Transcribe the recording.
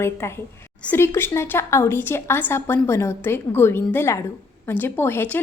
येत आहे. श्रीकृष्णाच्या आवडीचे आज आपण बनवतोय गोविंद लाडू, म्हणजे पोह्याचे.